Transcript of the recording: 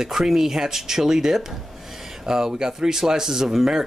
The creamy Hatch chili dip. We got 3 slices of American.